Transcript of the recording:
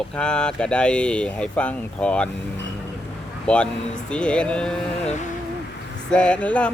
ข้าก็ได้ให้ฟังถอน บ่อนเสียน แสนล